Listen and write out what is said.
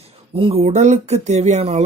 உங்கள் உடலுக்கு தேவையான.